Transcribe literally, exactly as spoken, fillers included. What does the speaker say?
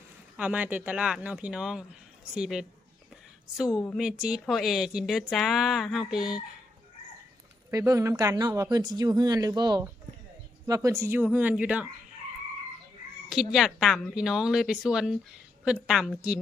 เอามาแต่ตลาดเนาะพี่น้องสีไป สู่เมจีดพ่อเอกินเด้อจ้าเฮาไป ไปเบิ่งน้ำกันเนาะว่าเพิ่นสิอยู่เฮือนหรือบ่ ว่าเพิ่นสิอยู่เฮือนอยู่เนาะ คิดอยากต่ำพี่น้องเลยไปส่วนเพิ่นต่ำกิน